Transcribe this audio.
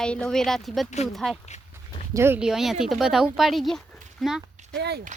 એલોવેરાથી બધું થાય. જોઈ લ્યો, અહીંયાથી તો બધા ઉપાડી ગયા ના. એ આવ્યા.